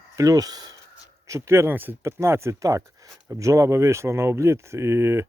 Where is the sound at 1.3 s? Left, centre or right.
Right.